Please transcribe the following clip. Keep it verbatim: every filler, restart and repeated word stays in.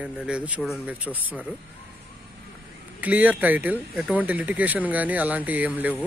లేదు. చూడండి, మీరు చూస్తున్నారు, క్లియర్ టైటిల్, ఎటువంటి లిటిగేషన్ కానీ అలాంటివి ఏం లేవు.